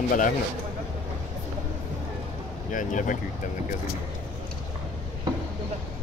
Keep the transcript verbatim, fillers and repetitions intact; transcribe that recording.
Bele, na. Ja, ennyire beküldtem neki az útba.